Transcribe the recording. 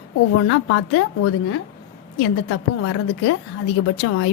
ஒவ்வொன்றா பார்த்து ஓதுங்க. எந்த தப்பும் வர்றதுக்கு அதிகபட்சம் வாய்ப்பு.